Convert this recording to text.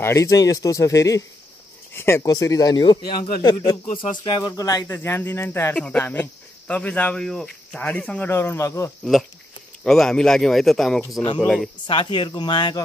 झाडी चाहिँ यस्तो छ फेरि, यहाँ कसरी जाने हो? ए अङ्कल, युट्युबको सब्सक्राइबरको लागि त ज्यान दिन नि तयार छौँ त हामी। तपाईँ जब यो झाडीसँग डराउनु भएको। ल अब हामी लाग्यौँ है त तामा खोज्नको लागि। साथीहरूको मायाको।